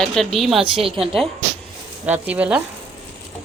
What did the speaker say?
একটা ডিম আছে এখানটায় রাত্রিবেলা।